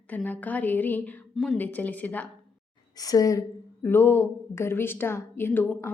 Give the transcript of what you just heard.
ತನ್ನ ಕಾರೇರಿ ಮುಂದೆ ಚಲಿಸಿದ. Sir, low ಗರ್ವಿಷ್ಠ ಎಂದು.